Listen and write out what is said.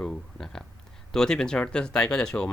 True นะครับ ตัวที่เป็น character strike ก็จะโชว์